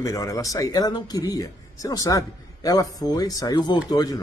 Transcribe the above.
Melhor ela sair. Ela não queria. Você não sabe. Ela foi, saiu, voltou de novo.